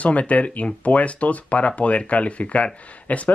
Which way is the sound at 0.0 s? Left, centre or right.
Left.